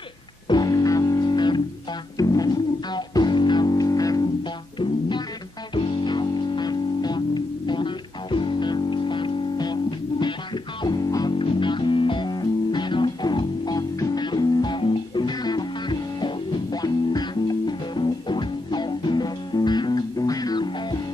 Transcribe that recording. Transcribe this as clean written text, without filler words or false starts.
(no speech)